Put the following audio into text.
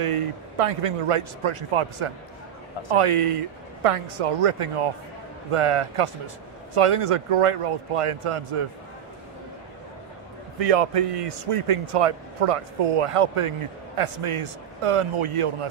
The Bank of England rates approaching 5%, i.e. banks are ripping off their customers. So I think there's a great role to play in terms of VRP sweeping type product for helping SMEs earn more yield on their